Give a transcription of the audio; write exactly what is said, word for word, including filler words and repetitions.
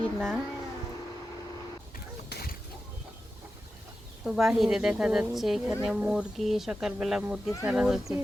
না। তো বাহিরে দেখা যাচ্ছে এখানে মুরগি, সকালবেলা মুরগি ছাড়া হয়েছে।